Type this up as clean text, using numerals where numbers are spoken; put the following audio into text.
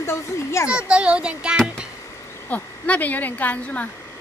都是一样的。这都有点干。哦，那边有点干是吗？